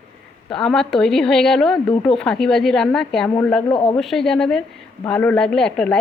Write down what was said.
তো আমার তৈরি হয়ে গেল দুটো ফাঁকিবাজি রান্না। কেমন লাগলো অবশ্যই জানাবেন, ভালো লাগলে একটা লাইক।